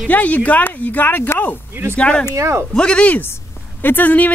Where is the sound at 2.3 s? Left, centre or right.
Right.